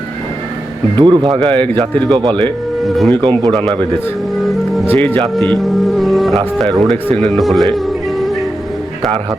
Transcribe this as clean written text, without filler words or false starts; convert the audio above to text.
দুর্ভাগা এক জাতির কপালে ভূমিকম্প ডানা বেঁধেছে। যে জাতি রাস্তায় রোড অ্যাক্সিডেন্ট হলে কার হাত